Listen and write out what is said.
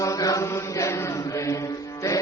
என்று.